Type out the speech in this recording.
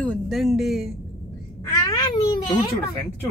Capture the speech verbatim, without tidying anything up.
వద్దండి. చూడు చూడు ఫ్రంట్ చూడు.